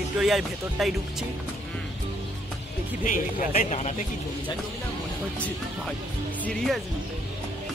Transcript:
ভিক্টোরিয়ার ভেতরটাই ঢুকছি, দেখি ভেতরে কি আছে। দাঁড়াতে কি জমিদার জমিদার মনে হচ্ছে ভাই, সিরিয়াসলি।